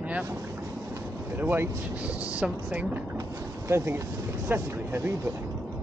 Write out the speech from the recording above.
Yep. Bit of weight. Something. Don't think it's excessively heavy, but.